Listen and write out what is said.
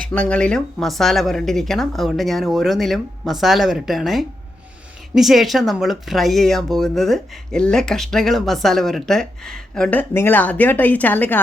കഷ്ണങ്ങളിലും മസാല പുരണ്ടിരിക്കണം. അതുകൊണ്ട് ഞാൻ ഓരോന്നിലും മസാല പുരട്ടുകയാണേ. ഇനി ശേഷം നമ്മൾ ഫ്രൈ ചെയ്യാൻ പോകുന്നത് എല്ലാ കഷ്ണങ്ങളും മസാല പുരട്ട്. അതുകൊണ്ട് നിങ്ങൾ ആദ്യമായിട്ടാണ് ഈ ചാനൽ.